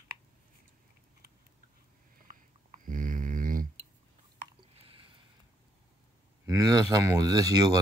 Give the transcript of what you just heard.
皆さんもぜひよか